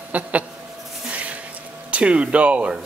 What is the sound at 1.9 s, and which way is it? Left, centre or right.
Speech, centre.